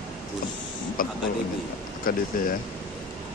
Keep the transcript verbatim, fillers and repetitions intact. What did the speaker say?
Bus empat puluh A K D B. A K D B ya.